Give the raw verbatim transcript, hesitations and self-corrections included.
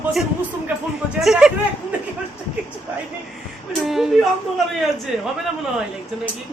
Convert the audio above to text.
বলছে মুসলিমকে ফোন করছে, দেখ রে, এখন দেখি কিছু হয়নি। বলছে, খুবই অন্ধকার হয়ে আছে, হবে না মনে হয় লাগছে নাকি।